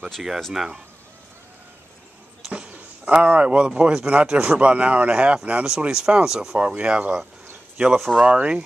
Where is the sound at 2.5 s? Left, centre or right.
Right.